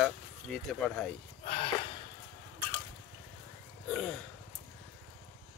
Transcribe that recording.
ফ্রিতে পাঠাই।